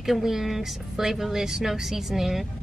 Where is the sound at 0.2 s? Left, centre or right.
Centre.